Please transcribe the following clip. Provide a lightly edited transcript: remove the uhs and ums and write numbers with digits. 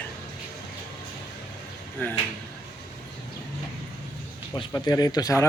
Ayan. Tapos pati rito sa harap.